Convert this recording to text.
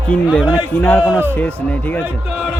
কিনবে, মানে কেনার কোনো শেষ নেই, ঠিক আছে।